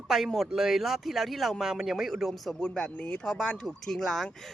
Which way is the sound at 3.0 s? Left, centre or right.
Left.